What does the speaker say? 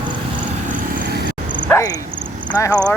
Hey, naaiv hauh.